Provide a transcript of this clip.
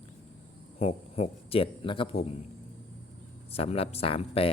667 นะครับผม สำหรับ